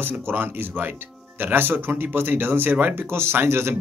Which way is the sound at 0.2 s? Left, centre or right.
Right.